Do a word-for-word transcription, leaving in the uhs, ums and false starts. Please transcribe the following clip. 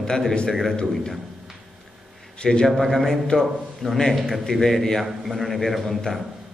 Deve essere gratuita. Se è già a pagamento non è cattiveria, ma non è vera bontà.